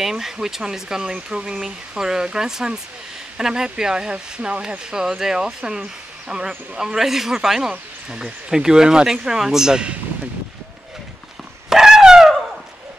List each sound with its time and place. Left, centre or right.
0.0 s speech: centre
7.0 s speech: centre
11.7 s dog: centre